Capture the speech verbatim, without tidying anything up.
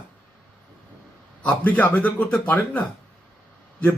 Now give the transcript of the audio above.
আপনি কি আবেদন করতে পারেন না যে?